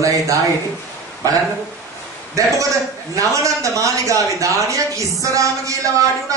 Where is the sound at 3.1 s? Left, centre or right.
Right.